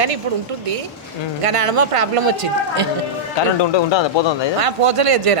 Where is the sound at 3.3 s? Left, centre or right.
Left.